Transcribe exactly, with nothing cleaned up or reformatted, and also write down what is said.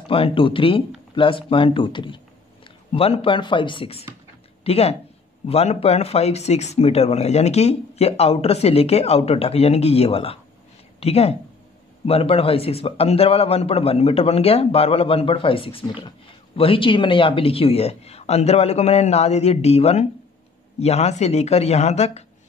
Point two three plus point two three, one point five six, ठीक है, one point five six metre बन गया, यानी कि ये आउटर से लेके आउटर तक, यानी कि ये वाला, ठीक है, one point five six, अंदर वाला one point one metre बन गया, बाहर वाला one point five six metre. वही चीज़ मैंने यहाँ पे लिखी हुई है। अंदर वाले को मैंने ना दे दिया डी वन, यहाँ से लेकर यहाँ तक।